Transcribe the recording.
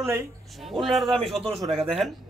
নেই, ওনার দামই 1700 টাকা। দেখেন।